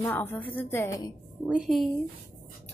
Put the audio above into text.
My outfit for the day. Wee.